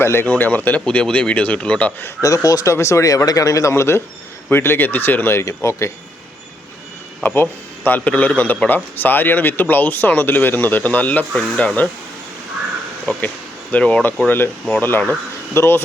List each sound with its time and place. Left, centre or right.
0.0 s speech: left
0.3 s speech: left
2.2 s speech: left
2.7 s speech: left
7.2 s speech: left
13.2 s speech: left
14.3 s speech: left